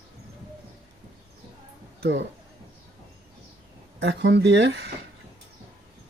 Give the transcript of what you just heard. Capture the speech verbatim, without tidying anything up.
তো এখন দিয়ে।